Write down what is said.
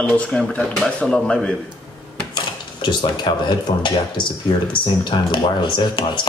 A little screen protector, but I still love my baby. Just like how the headphone jack disappeared at the same time the wireless AirPods.